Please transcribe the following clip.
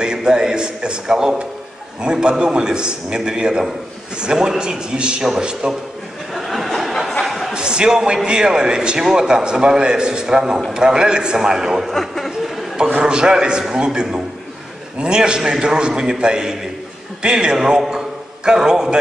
Доедая из эскалоп, мы подумали с медведом замутить еще бы чтоб. Все мы делали, чего там, забавляя всю страну. Управляли самолетом, погружались в глубину, нежной дружбы не таили, пели рок, коров.